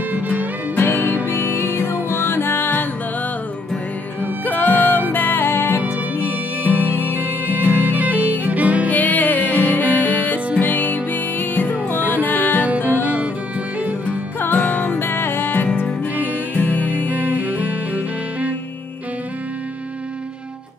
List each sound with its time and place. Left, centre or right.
0.1 s music: right
0.7 s music: left
4.2 s music: left
6.9 s music: left
8.0 s music: right
8.8 s music: left
12.6 s music: right
14.4 s music: left
15.0 s music: left
17.1 s music: right